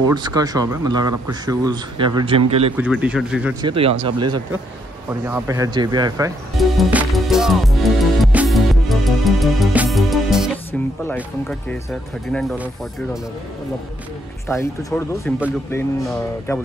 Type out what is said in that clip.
Sports का shop है, मतलब अगर आपको शूज़ या फिर जिम के लिए कुछ भी T shirt चाहिए तो यहाँ से आप ले सकते हो। और यहाँ पे है JB Hi-Fi। Simple iPhone का केस है $39, $40, मतलब स्टाइल तो छोड़ दो, सिंपल जो प्लेन क्या बोलते।